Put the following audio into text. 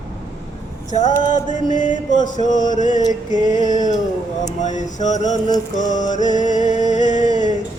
চাঁদনি বছরে কেউ আমায় স্মরণ করে।